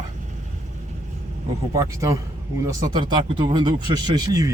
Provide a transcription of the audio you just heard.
O, chłopaki tam u nas na tartaku to będą przeszczęśliwi.